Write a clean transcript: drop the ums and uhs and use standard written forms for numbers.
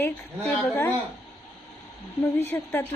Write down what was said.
ते बघा, बघू शकता.